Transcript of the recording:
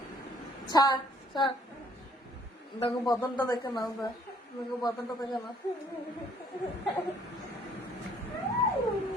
ছাড় ছাড়, দেখো বদনটা দেখে নাও, দেখো বদনটা দেখে নাও।